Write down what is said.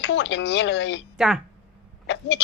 พูดอย่างนี้เลย จ้ะ แต่พี่